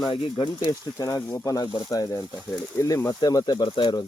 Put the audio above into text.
ಆಗಿ ಗಂಟೆ ಎಷ್ಟು ಚೆನ್ನಾಗಿ ಓಪನ್ ಆಗಿ ಬರ್ತಾ ಇದೆ ಅಂತ ಹೇಳಿ ಇಲ್ಲಿ ಮತ್ತೆ ಮತ್ತೆ ಬರ್ತಾ ಇರೋದು.